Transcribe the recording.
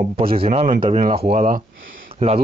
Posicional, no interviene en la jugada. La